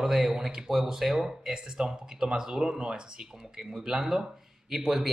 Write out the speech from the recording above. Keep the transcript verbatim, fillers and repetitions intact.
De un equipo de buceo. Este está un poquito más duro, no es así como que muy blando. Y pues